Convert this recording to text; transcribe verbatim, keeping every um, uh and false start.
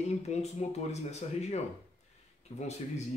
Em pontos motores nessa região, que vão ser visíveis.